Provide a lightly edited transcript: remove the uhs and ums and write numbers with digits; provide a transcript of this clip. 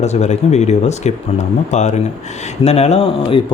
கடைசி வரைக்கும் வீடியோவை ஸ்கிப் பண்ணாமல் பாருங்கள். இந்த நிலம் இப்போ